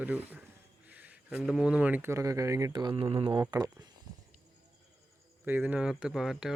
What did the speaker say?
ഒരു 2-3 മണിക്കൂറൊക്കെ കഴിഞ്ഞിട്ട് വന്നൊന്ന് നോക്കണം. അപ്പോൾ ഇതിനകത്ത് പാറ്റ.